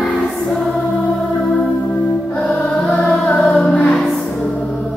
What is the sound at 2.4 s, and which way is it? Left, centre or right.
Music, centre.